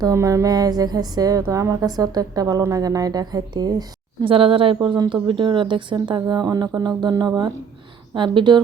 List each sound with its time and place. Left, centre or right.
0.0 s a woman's voice: right
6.1 s speech: right
8.1 s speech: right